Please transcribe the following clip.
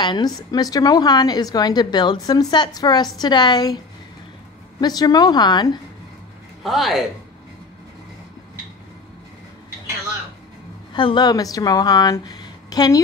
Friends, Mr. Mohaan is going to build some sets for us today. Mr. Mohaan. Hi. Hello. Hello, Mr. Mohaan. Can you